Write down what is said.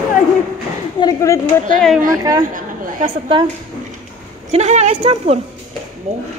Nyeri kulit beuteung aing mah ka kasetang. Cenah hayang es campur.